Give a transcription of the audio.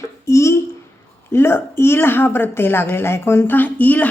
ईल, ईल हा प्रत्यय लागलेला आहे. कोणता? ईल.